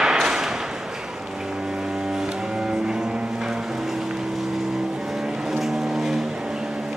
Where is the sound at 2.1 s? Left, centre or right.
Centre.